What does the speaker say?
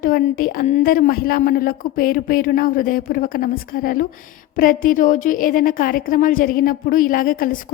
అటువంటి అందరు మహిళామణులకు పేరు పేరున హృదయపూర్వక నమస్కారాలు. ప్రతిరోజు ఏదైనా కార్యక్రమాలు జరిగినప్పుడు ఇలాగే కలుసుకుంటాం.